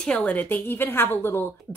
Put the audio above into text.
In it. They even have a little